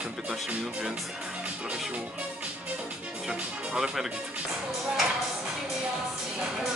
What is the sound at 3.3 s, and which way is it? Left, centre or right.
Speech, centre.